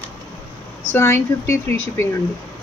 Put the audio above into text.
So 950 free shipping అండి.